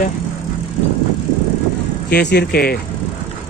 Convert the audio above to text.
Quiere decir que